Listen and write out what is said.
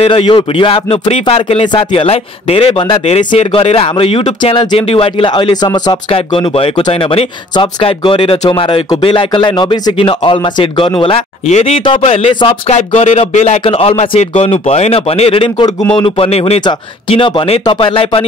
यो भिडियो आफ्नो free fire खेल्ने साथीहरूलाई धेरै भन्दा धेरै सेयर गरेर हाम्रो युट्युब च्यानल जेएमडी वाइटीलाई अहिलेसम्म सब्स्क्राइब गर्नु भएको छैन भने सब्स्क्राइब गरेर छेउमा रहेको बेल आइकनलाई नबिर्सिकन अलमा सेट गर्नुहोला। यदि तपाईहरुले सब्स्क्राइब गरेर बेल आइकन अलमा सेट गर्नु भएन भने रिडिम कोड गुमाउनु पर्ने हुनेछ, किनभने तपाईहरुलाई पनि।